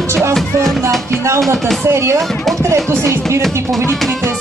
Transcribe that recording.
Участва на финалната серия, откъдето се избират и победителите.